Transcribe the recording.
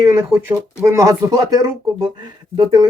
Не хочу вимазувати руку, бо до телефону.